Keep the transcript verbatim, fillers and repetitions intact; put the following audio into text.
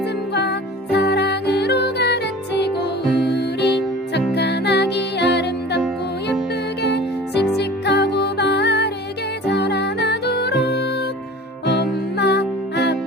말씀과 사랑으로 가르치고 우리 착한 아기 아름답고 예쁘게 씩씩하고 바르게 자라나도록 엄마.